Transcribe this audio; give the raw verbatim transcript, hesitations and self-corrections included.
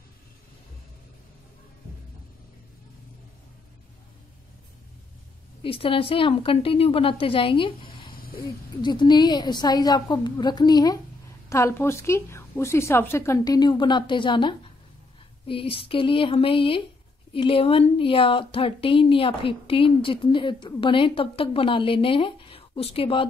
इस तरह से हम कंटिन्यू बनाते जाएंगे। जितनी साइज आपको रखनी है थालपोश की उस हिसाब से कंटिन्यू बनाते जाना। इसके लिए हमें ये इलेवन या थर्टीन या फिफ्टीन जितने बने तब तक बना लेने हैं। उसके बाद।